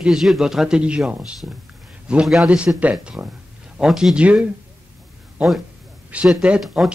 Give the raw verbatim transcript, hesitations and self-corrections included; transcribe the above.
Les yeux de votre intelligence, vous regardez cet être en qui Dieu, en, cet être en